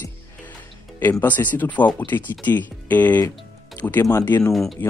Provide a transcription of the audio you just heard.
E m panse si toutfwa ou te kite e ou te mande nou yon.